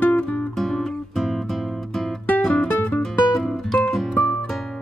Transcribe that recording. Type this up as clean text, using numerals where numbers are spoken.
(no speech)